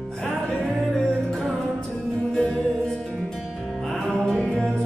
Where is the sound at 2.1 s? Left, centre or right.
Centre.